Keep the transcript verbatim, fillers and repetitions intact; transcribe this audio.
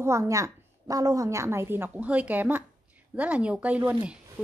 Hoàng nhạn, ba lô hoàng nhạn này thì nó cũng hơi kém ạ. Rất là nhiều cây luôn nhỉ.